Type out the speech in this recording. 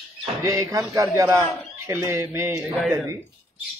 যে এখানকার যারা ছেলে মেয়ে ইত্যাদি।